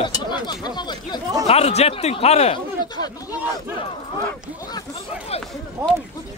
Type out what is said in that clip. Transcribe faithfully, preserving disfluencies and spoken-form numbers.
Кары жеттиң, кары.